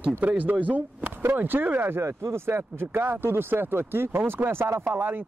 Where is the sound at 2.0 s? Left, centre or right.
Right.